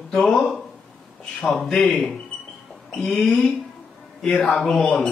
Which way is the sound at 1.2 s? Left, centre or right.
Centre.